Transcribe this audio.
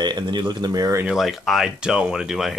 And then you look in the mirror and you're like, I don't want to do my hair.